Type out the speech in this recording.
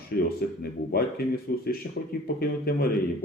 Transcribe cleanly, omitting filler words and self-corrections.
Що Йосип не був батьком Ісуса і що хотів покинути Марію.